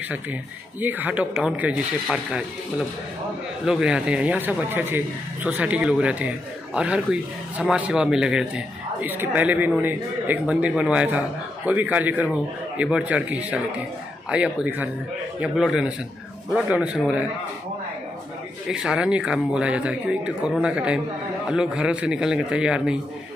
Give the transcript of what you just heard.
सकते हैं। ये एक heart of town के जैसे पार्क का है, मतलब लोग रहते हैं यहाँ, सब अच्छे अच्छे सोसाइटी के लोग रहते हैं और हर कोई समाज सेवा में लगे रहते हैं। इसके पहले भी इन्होंने एक मंदिर बनवाया था। कोई भी कार्यक्रम हो ये बढ़ चढ़ के हिस्सा लेते हैं। आइए आपको दिखा रहे हैं, यह ब्लड डोनेशन हो रहा है। एक सराहनीय काम बोला जाता है, क्योंकि एक तो कोरोना का टाइम और लोग घरों से निकलने के तैयार नहीं।